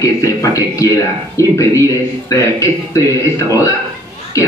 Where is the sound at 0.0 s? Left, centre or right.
Left.